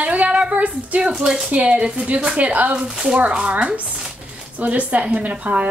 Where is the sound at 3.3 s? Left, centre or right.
Right.